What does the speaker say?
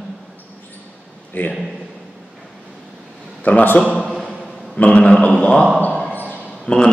Iya. Termasuk mengenal Allah, mengenal